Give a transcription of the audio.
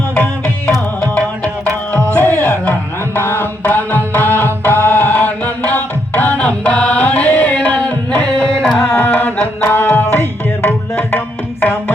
ஆனவா. தனநாம் தனநாம் தானநாம் தனம் தானே நன்னே நானண்ணாம். செய்யர் உலகம்.